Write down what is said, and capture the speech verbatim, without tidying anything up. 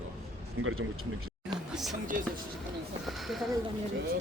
헝가리 정부 천명. 평지에서.